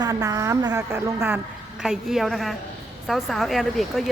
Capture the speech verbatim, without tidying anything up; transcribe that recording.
ทานน้ำนะคะกับโรงทานไข่เจียวนะคะ สาวๆแอโรบิกก็เยอะ